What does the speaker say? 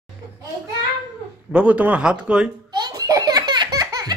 বাবু, তোমার হাত কই?